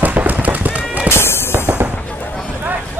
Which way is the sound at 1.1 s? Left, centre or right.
Left.